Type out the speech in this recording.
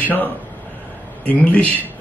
English.